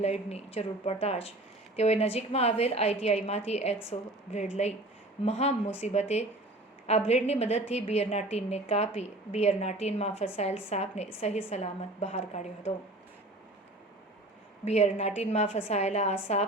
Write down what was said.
બ્લેડની જરૂર પડતા જ તેઓએ નજીકમાં આવેલ આઈટીઆઈમાંથી એક્સો બ્લેડ લઈ મહા મુસીબતે આ બ્લેડની મદદથી બિયરના ટીનને કાપી બિયરના ટીનમાં ફસાયેલ સાપને સહી સલામત બહાર કાઢ્યો હતો. બિયરના ટીનમાં ફસાયેલા આ સાપ.